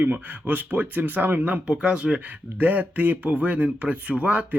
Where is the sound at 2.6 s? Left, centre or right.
Right.